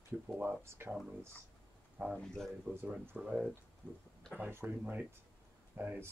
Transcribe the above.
Pupillabs cameras, and those are infrared with high frame rate.